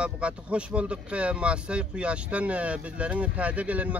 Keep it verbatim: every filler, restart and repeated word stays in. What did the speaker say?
Gaty hoş bolduk. Masay Kuyaş'tan bizlerin täze gelen.